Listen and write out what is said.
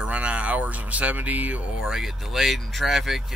I run out of hours on a 70, or I get delayed in traffic.